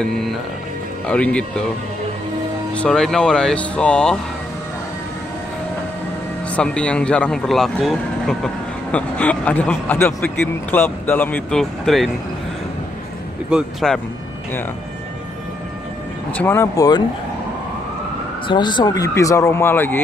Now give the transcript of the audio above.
Ringgit tu. So right now what I saw, something yang jarang berlaku. Ada freaking club dalam itu train. It called tram. Yeah. Macam mana pun, saya rasa saya mau pergi Pizza Roma lagi.